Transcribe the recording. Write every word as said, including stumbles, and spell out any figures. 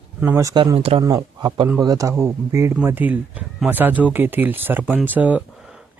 नमस्कार मित्रांनो, आपण बघत आहोत बीडमधील मसाजोग येथील सरपंच.